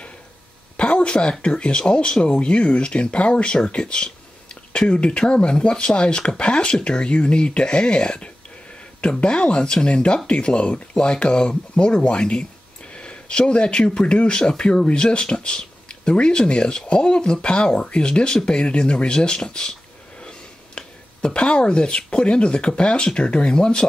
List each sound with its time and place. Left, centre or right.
0.7 s speech: left